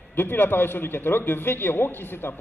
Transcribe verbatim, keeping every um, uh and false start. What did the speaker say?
Depuis l'apparition du catalogue de Veguero qui s'est imposé.